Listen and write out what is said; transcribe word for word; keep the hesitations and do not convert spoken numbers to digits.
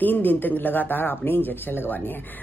तीन दिन तक लगातार आपने इंजेक्शन लगवाने हैं।